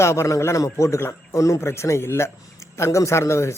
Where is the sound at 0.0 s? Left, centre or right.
Left.